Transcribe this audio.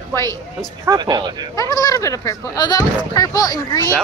White. It was purple. I had a little bit of purple. Oh, that was purple and green.